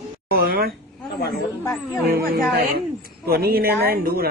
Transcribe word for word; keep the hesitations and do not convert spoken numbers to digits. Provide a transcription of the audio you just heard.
โอ้ยไหม ปากเกี้ยวว่าจะ ตัวนี้แน่ๆดูนะ